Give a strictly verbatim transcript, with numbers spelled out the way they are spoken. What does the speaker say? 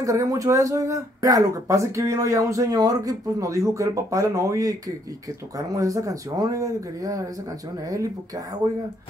Encargué mucho eso, oiga. Oiga, lo que pasa es que vino ya un señor que pues nos dijo que era el papá de la novia y que, y que tocáramos esa canción, oiga, que quería esa canción él, y pues qué hago, oiga.